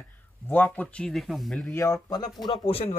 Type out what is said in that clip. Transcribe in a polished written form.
वो आपको चीज देखने को मिल रही है। और मतलब पूरा पोर्शन।